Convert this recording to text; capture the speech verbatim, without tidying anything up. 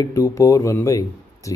Two power one by three.